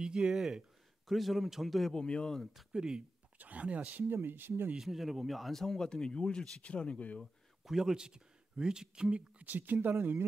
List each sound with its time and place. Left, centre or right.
0.0 s a man's voice: centre
2.5 s speech: centre
3.3 s speech: right
4.1 s speech: right
4.7 s speech: centre; by 7.2 s left
7.6 s speech: centre
9.4 s speech: right